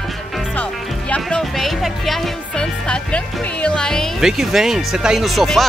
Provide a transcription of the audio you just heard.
Pessoal, e aproveita que a Rio Santos tá tranquila, hein? Vem que vem, você tá aí no sofá?